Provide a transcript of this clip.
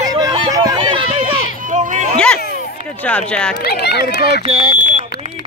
Yes! Good job, Jack. Way to go, Jack.